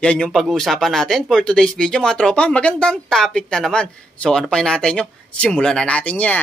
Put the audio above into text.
Yan yung pag-uusapan natin for today's video, mga tropa. Magandang topic na naman. So ano pa hinahantay nyo? Simulan na natin yan.